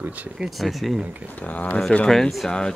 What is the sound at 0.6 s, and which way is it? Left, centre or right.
Speech, centre.